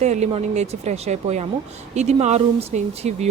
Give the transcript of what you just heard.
Early morning లేచి fresh అయిపోయాము. ఇది మా రూమ్స్ నుంచి వ్యూ.